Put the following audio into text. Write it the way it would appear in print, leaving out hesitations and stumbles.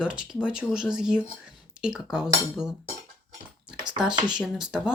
Помідорчики, бачу, вже з'їв і какао зробила. Старший ще не вставав.